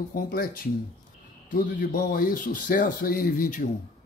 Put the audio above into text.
Completinho. Tudo de bom aí, sucesso aí em 21.